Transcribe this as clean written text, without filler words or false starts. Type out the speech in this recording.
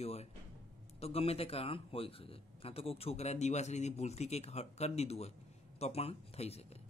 હોય તો ગમે તે કારણ હોઈ શકે. કાં તો કોઈક છોકરાએ દિવાસળીથી ભૂલથી કંઈક કરી દીધું હોય તો પણ થઈ શકે.